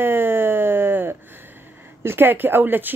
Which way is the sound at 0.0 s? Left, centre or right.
Right.